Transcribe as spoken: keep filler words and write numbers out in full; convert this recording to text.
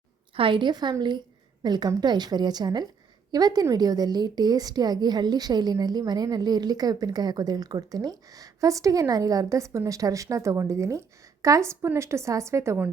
Hi dear family, welcome to Aishwarya channel. ಇವತ್ತಿನ ವಿಡಿಯೋದಲ್ಲಿ ಟೇಸ್ಟಿಯಾಗಿ ಹಳ್ಳಿ ಶೈಲಿನಲ್ಲಿ ಮನೆಯಲ್ಲಿ ಇರ್ಲಿಕಾಯಿ ಉಪ್ಪಿನಕಾಯಿ ಹಾಕೋದು ಹೇಳ್ಕೊಡ್ತೀನಿ. ಫಸ್ಟಿಗೆ ನಾನಿಲ್ಲಿ ಅರ್ಧ ಸ್ಪೂನಷ್ಟು ಅರಿಶಿನ ತೊಗೊಂಡಿದ್ದೀನಿ, ಕಾಲು ಸ್ಪೂನಷ್ಟು ಸಾಸಿವೆ ತೊಗೊಂಡಿದ್ದೀನಿ.